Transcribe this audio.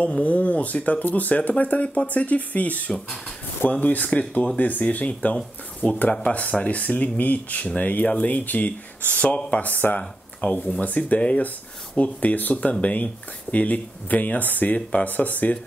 Comuns e está tudo certo, mas também pode ser difícil quando o escritor deseja então ultrapassar esse limite, né? E além de só passar algumas ideias, o texto também ele vem a ser, passa a ser